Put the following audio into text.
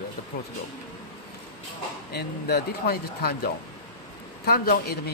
The pork soup. And this one is tangzhong. Tangzhong, it means.